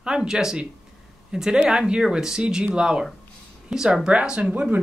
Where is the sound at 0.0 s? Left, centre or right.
Centre.